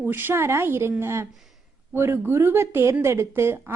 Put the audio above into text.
உஷாரா இருங்க. ஒரு குருவை தேர்ந்தெடுத்து.